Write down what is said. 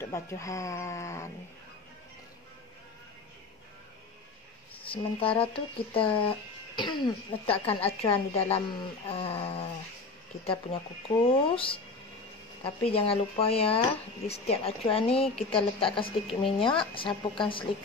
Untuk bancuhan. Sementara tu kita letakkan acuan di dalam kita punya kukus. Tapi jangan lupa ya, di setiap acuan ni kita letakkan sedikit minyak, sapukan sedikit.